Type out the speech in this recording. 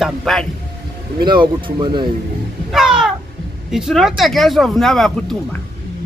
Tampali. Mina wakutuma na iwe. No, it's not a case of nabakutuma.